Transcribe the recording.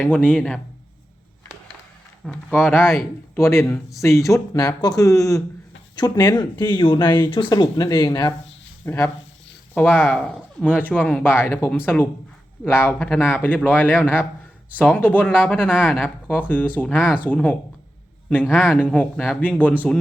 งวดนี้นะครับ ก็ได้ตัวเด่น 4 ชุดนะครับ ก็คือชุดเน้นที่อยู่ในชุดสรุปนั่นเองนะครับ เพราะว่าเมื่อช่วงบ่ายนะผมสรุปลาวพัฒนาไปเรียบร้อยแล้วนะครับ 2 ตัวบนลาวพัฒนานะครับ ก็คือ 05 06 15 16 นะครับ วิ่งบน